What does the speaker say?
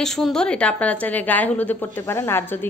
সুন্দর, এটা আপনারা চাইলে গায়ে হলুদে পরতে পারেন। আর যদি